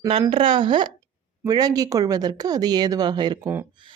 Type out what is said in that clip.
நன்றாக விளங்கி கொள்வதற்கு அது ஏதுவாக இருக்கும்.